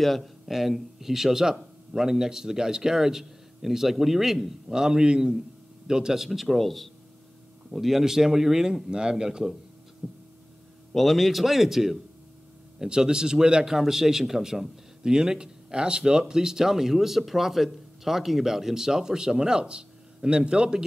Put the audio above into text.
And he shows up running next to the guy's carriage, and he's like, what are you reading? Well, I'm reading the Old Testament scrolls. Well, do you understand what you're reading? No, I haven't got a clue. Well, let me explain it to you. And so this is where that conversation comes from. The eunuch asked Philip, please tell me, who is the prophet talking about, himself or someone else? And then Philip began